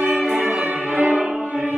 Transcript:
감사합니다.